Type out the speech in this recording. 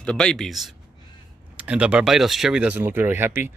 The babies. And the Barbados cherry doesn't look very happy.